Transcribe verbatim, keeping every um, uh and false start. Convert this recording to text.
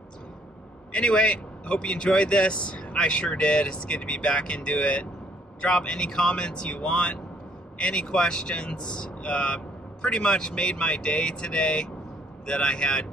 Anyway, hope you enjoyed this. I sure did. It's good to be back into it. Drop any comments you want, any questions. Uh, pretty much made my day today that I had.